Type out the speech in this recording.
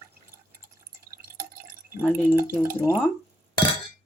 மறுபடியும் நிறுத்தி ஊற்றிடுவோம்.